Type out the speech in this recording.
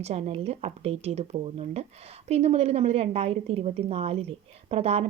ചാനലിൽ അപ്ഡേറ്റ് ചെയ്ത് പോകുന്നുണ്ട്. അപ്പോൾ ഇന്ന് മുതൽ നമ്മൾ 2024 പ്രധാന